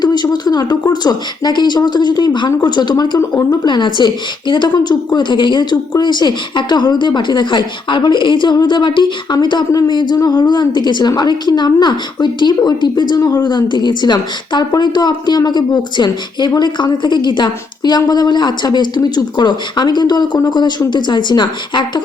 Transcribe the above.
তুমি সমস্ত নাটক করছো, নাকি এই সমস্ত কিছু তুমি ভান করছো? তোমার কি অন্য প্ল্যান আছে? গীতা তখন চুপ করে থাকে। গীতা চুপ করে এসে একটা হলুদের বাটি দেখায় আর বলে, এই যে হলুদের বাটি, আমি তো আপনার মেয়ের জন্য হলুদ আনতে গেছিলাম। আরে কি নাম না, ওই টিপের জন্য হলুদ আনতে গিয়েছিলাম, তারপরেই তো আপনি আমাকে বকছেন। এই বলে কাঁদতে থাকে গীতা। প্রিয়াঙ্গদা বলে, আচ্ছা বেশ, তুমি চুপ করো, আমি কিন্তু আর কোনো কথা শুনতে চাইছি না। একটা।